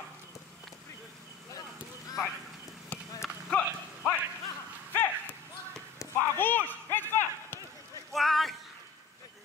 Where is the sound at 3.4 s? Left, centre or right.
Centre.